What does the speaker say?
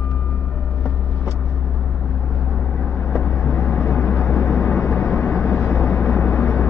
(no speech)